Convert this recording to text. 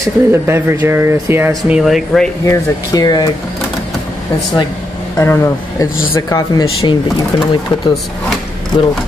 Basically the beverage area, if you ask me. Like right here's a Keurig. It's like, I don't know, it's just a coffee machine, but you can only put those little